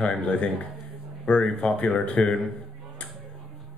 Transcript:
Times, I think. Very popular tune.